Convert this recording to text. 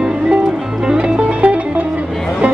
(no speech)